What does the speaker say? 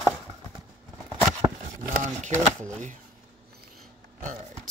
Non-carefully. All right.